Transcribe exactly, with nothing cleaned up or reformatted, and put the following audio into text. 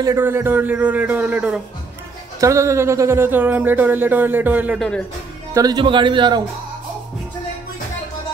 Late हो रहे, late हो रहे, लेट हो रहे, लेट हो रहे, लेट हो रहे। चलो चलो चलो चलो चलो चलो, हम लेट हो रहे, लेट हो रहे, लेट हो रहे, लेट हो रहे। चलो जीजू मैं गाड़ी में जा रहा हूँ।